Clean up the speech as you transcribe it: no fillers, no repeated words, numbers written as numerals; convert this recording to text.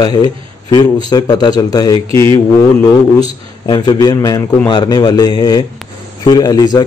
है। फिर उससे पता चलता है कि वो लोग उस एम्फीबियन मैन को मारने वाले हैं। फिर एलिजा